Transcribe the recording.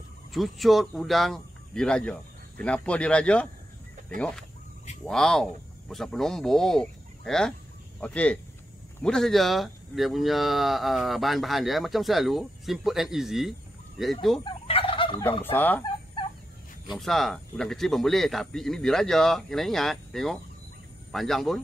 Cucur udang diraja. Kenapa diraja? Tengok. Wow, besar penumbuk. Ya. Okey. Mudah saja dia punya bahan-bahan dia macam selalu, simple and easy, iaitu udang besar, udang besar, udang kecil pun boleh, tapi ini diraja, kena ingat. Tengok. Panjang pun.